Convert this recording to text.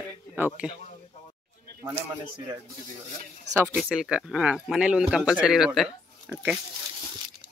Okay. ಮನೆ ಮನೆ ಸೀರೆ ಆಗ್ಬಿಟ್ಟಿದೆ ಇವಾಗ. ಸಾಫ್ಟಿ ಸಿಲ್ಕ್, ಹಾಂ, ಮನೇಲಿ ಒಂದು ಕಂಪಲ್ಸರಿ ಇರುತ್ತೆ. ಓಕೆ.